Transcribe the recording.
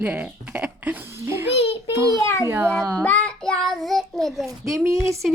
Bir Bak ya. Ben yazdım. Demir senin.